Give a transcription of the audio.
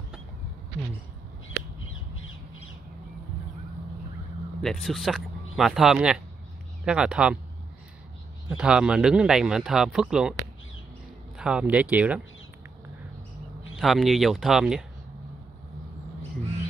Đẹp xuất sắc mà thơm nha, rất là thơm. Nó thơm mà đứng ở đây mà nó thơm phức luôn. Thơm dễ chịu lắm, thơm như dầu thơm vậy.